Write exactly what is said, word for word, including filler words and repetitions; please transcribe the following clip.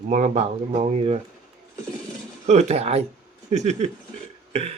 มองลำบากต้องมองนี่ด้วย เออแต่ไอ